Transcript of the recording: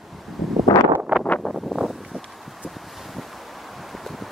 (no speech)